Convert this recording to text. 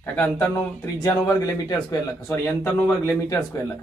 કારણ કે અંતરનો ત્રિજ્યાનો વર્ગ એટલે મીટર સ્ક્વેર લખાય, સોરી, અંતરનો વર્ગ એટલે મીટર સ્ક્વેર લખાય.